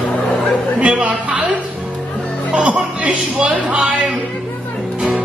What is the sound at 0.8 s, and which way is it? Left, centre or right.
Speech, right.